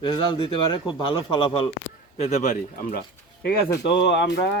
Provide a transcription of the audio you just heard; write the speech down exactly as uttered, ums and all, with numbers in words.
Result দিতে পারে, খুব ভালো ফলাফল পেতে পারি আমরা। ঠিক আছে, তো আমরা।